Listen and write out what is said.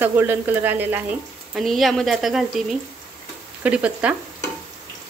Golden colour आलेला आहे आणि यामध्ये आता घालते मी कढीपत्ता.